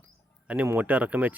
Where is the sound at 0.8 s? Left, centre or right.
Centre.